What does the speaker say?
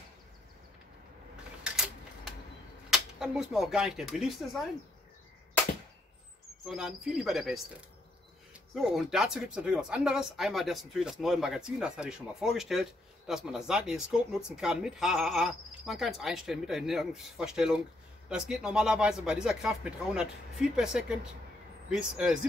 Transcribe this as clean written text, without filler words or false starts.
Dann muss man auch gar nicht der Billigste sein, sondern viel lieber der Beste. So, und dazu gibt es natürlich was anderes. Einmal das natürlich das neue Magazin, das hatte ich schon mal vorgestellt, dass man das seitliche Scope nutzen kann mit HHA. Man kann es einstellen mit der Näherungsverstellung. Das geht normalerweise bei dieser Kraft mit 300 Feet per Second bis